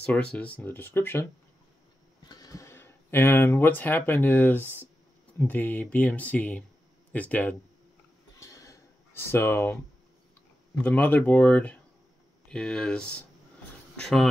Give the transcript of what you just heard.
Sources in the description. And what's happened is the BMC is dead. So the motherboard is trying.